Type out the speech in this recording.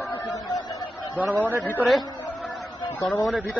গণভবনের ভিতরে।